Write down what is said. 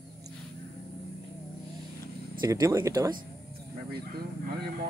Sing gede mau iki Mas? Mek itu, malah mau.